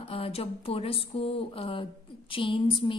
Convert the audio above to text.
जब पोरस को चेन्स में।